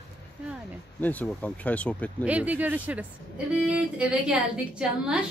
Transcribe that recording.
Yani. Neyse bakalım, çay sohbetinde Evde görüşürüz. Evet, eve geldik canlar.